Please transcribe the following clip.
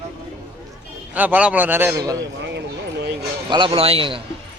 பலாப்பழம் நிறையா இருக்குது பாருங்க. பலாப்பழம் வாங்கிக்கோங்க.